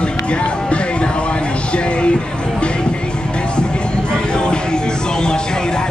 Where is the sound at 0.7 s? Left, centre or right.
Left.